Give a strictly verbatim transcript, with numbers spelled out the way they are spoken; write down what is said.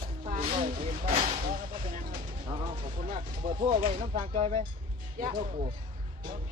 เอาเอาขอบคุณมากเบอร์โทรไว้น้ำสางจอยไปเบอร์โทรกู